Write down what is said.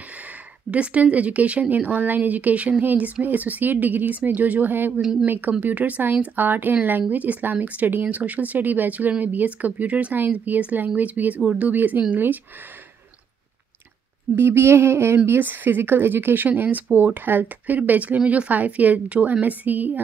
Distance education in online education है, जिसमें associate degrees में जो जो है उनमें computer science, art and language, Islamic study and social study, bachelor में BS computer science, BS language, BS Urdu, BS English, BBA है and BS physical education and sport health। फिर bachelor में जो 5 year जो MSc।